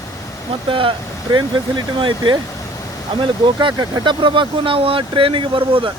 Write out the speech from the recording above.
ಮತ್ತು ಟ್ರೈನ್ ಫೆಸಿಲಿಟಿನೂ ಐತಿ. ಆಮೇಲೆ ಗೋಕಾಕ ಘಟಪ್ರಭಾಕ್ಕೂ ನಾವು ಟ್ರೈನಿಗೆ ಬರ್ಬೋದು.